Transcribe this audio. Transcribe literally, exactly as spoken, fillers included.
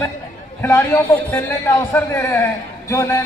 खिलाड़ियों को खेलने का अवसर दे रहे हैं जो नए।